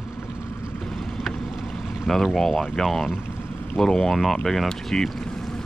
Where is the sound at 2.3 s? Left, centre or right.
Left.